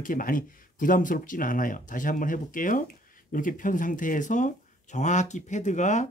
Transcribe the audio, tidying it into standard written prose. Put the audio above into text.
그렇게 많이 부담스럽진 않아요. 다시 한번 해볼게요. 이렇게 편 상태에서 정확히 패드가